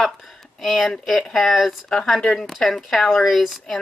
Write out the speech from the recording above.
And it has 110 calories in.